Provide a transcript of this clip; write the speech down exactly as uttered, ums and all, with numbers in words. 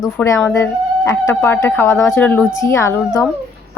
দুপুরে আমাদের একটা পার্টে খাওয়া দাওয়া ছিল লুচি, আলুর দম।